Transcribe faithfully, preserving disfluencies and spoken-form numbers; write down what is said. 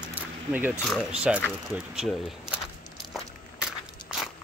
Let me go to the other side real quick and show you.